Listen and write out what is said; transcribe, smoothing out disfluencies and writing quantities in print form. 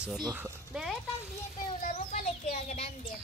Sí, bebé también, pero la ropa le queda grande.